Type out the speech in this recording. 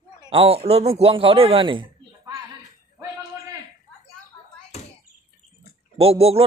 เอารถมันขวางเขาได้ป่ะนี่ โบกโบกรถ